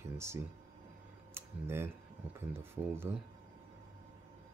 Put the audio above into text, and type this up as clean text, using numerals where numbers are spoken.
You can see, and then open the folder.